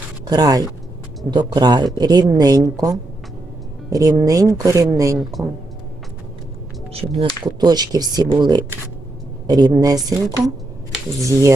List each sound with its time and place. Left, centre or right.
0.3 s speech: centre
7.4 s speech: centre